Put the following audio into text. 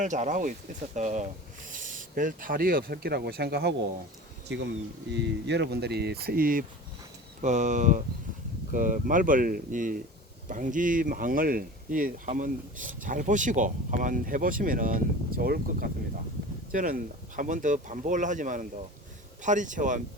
잘하고 있어서 별 탈이 없을 거라고 생각하고 지금 이 여러분들이 그 말벌 이 방지망을 이 한번 잘 보시고 한번 해보시면은 좋을 것 같습니다. 저는 한 번 더 반복을 하지만은 더 파리채와.